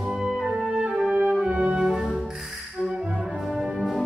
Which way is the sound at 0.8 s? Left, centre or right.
Right.